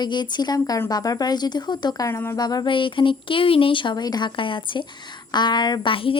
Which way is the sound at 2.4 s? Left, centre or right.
Left.